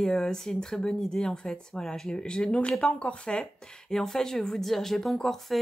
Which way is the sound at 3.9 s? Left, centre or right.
Centre.